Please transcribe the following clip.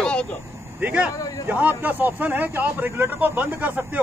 हो, ठीक है। यहाँ आपका ऑप्शन है कि आप रेगुलेटर को बंद कर सकते हो।